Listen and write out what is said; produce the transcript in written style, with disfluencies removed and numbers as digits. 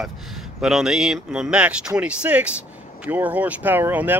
But on the Max 26, your horsepower on that